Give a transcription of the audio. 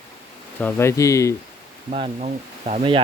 จอดไว้ที่บ้านน้องสาวแม่ยาย